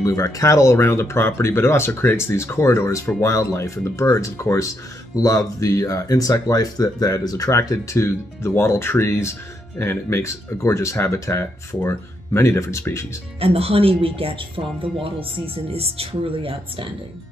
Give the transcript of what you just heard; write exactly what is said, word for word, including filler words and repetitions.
Move our cattle around the property, but it also creates these corridors for wildlife, and the birds, of course, love the uh, insect life that, that is attracted to the wattle trees, and it makes a gorgeous habitat for many different species. And the honey we get from the wattle season is truly outstanding.